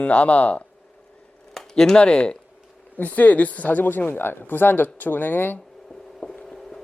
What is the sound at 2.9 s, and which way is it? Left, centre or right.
Speech, left.